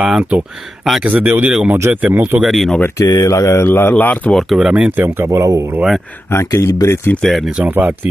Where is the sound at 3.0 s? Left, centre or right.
Left.